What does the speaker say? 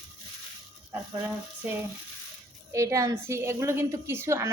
তারপরে হচ্ছে এটা আনছি। এগুলো কিন্তু কিছু আনা।